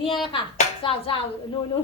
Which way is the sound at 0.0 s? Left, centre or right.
Centre.